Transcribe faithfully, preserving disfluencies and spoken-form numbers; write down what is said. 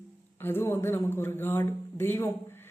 அதுவும் வந்து நமக்கு ஒரு காட், தெய்வம்.